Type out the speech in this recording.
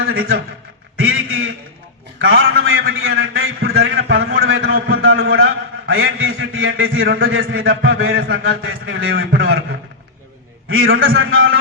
నిజం. దీనికి కారణం ఏమిటి అని అంటే ఇప్పుడు జరిగిన 13 వేతన ఒప్పందాలు కూడా ఐఎన్టీయూసీ, టీఎన్టీయూసీ రెండు చేసినవి తప్ప వేరే సంఘాలు చేసినవి లేవు ఇప్పటి వరకు. ఈ రెండు సంఘాలు.